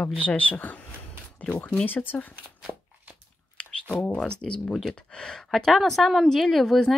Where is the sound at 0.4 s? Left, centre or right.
Left.